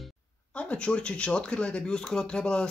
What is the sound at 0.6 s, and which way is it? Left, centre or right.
Speech, left.